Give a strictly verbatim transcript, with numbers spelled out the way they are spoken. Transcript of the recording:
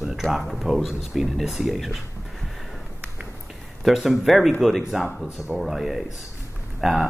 When a draft proposal has been initiated. There are some very good examples of R I As. Uh,